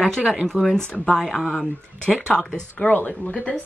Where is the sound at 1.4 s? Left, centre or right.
Left.